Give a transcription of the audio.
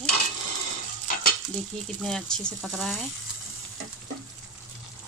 देखिए कितने अच्छे से पक रहा है।